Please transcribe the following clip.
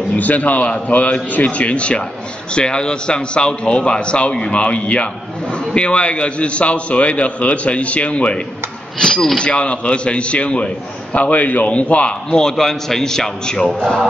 女生头发却卷起来，所以他说像烧头发、烧羽毛一样。另外一个是烧所谓的合成纤维，塑胶的合成纤维，它会融化，末端成小球。